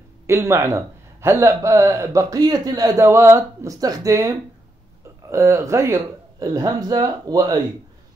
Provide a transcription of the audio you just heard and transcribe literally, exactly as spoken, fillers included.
المعنى. هلا بقية الأدوات نستخدم غير الهمزة وأي.